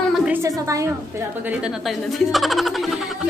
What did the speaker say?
Mag-recess na tayo. Pinapagalitan na tayo na dito.